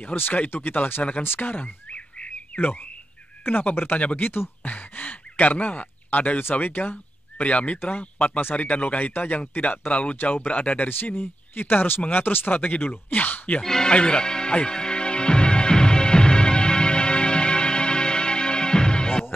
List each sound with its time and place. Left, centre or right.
0.0 s speech: left
1.0 s speech: left
1.4 s bird: left
2.5 s speech: left
3.4 s speech: left
3.9 s speech: left
4.2 s speech: left
4.6 s a sound: left
6.0 s speech: left
7.4 s speech: left
10.9 s speech: left
13.6 s speech: centre
13.9 s music: left